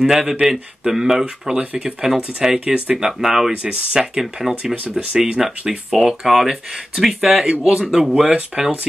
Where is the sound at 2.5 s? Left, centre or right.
Right.